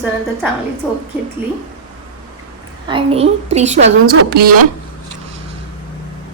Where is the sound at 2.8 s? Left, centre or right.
Centre.